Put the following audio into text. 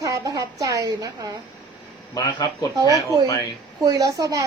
ค้าประทับใจนะคะ มาครับกด เพราะ แชร์ออก ว่าคุย ไป คุยแล้วสบาย